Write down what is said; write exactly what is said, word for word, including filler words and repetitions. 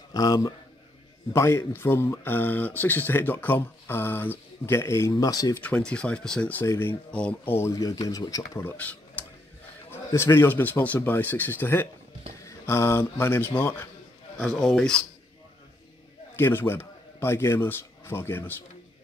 Um, buy it from uh, sixes to hit dot com and get a massive twenty-five percent saving on all of your Games Workshop products. This video has been sponsored by Sixes to Hit, and my name's Mark. As always, Gamers Web, by gamers, for gamers.